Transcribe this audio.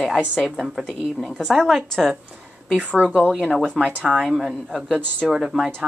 I save them for the evening because I like to be frugal, you know, with my time and a good steward of my time.